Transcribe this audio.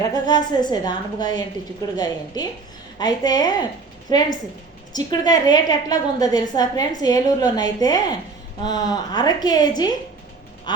ఎరగగాసేసేది ఆనపకాయ ఏంటి, చిక్కుడుకాయ ఏంటి. అయితే ఫ్రెండ్స్, చిక్కుడుకాయ రేట్ ఎట్లాగుందో తెలుసా ఫ్రెండ్స్? ఏలూరులోనైతే అర కేజీ.